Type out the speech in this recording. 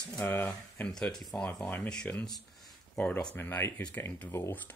M35i Missions, borrowed off my mate who's getting divorced.